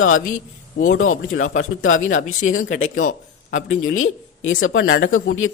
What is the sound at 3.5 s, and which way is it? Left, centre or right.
Speech, left.